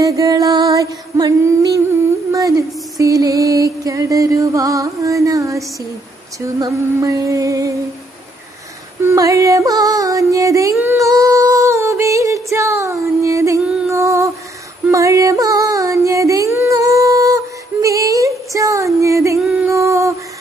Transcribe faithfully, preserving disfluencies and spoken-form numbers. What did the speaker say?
കളായി മണ്ണിൻ മനസ്സിലേക്കടരുവാനാശിച്ചു നമ്മൾ. മഴ മാഞ്ഞതെങ്ങോ വെയിൽ ചാഞ്ഞതെങ്ങോ, മഴ മാഞ്ഞതെങ്ങോ വെയിൽ ചാഞ്ഞതെങ്ങോ.